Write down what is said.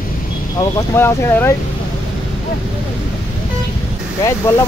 अब कस्तो मजा आउँछ हेर है। गाइज, बल्ल।